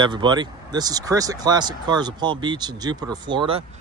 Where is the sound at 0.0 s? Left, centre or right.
Centre.